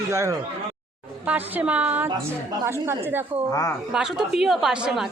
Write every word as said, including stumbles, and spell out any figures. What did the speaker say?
জয় হোক। পার্শে মাছ বাসু খাচ্ছে দেখো। বাসু তো প্রিয় পার্শে মাছ।